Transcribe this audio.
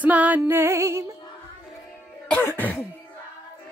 My name.